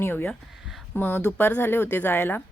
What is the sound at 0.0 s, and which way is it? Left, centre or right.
A woman's voice, left.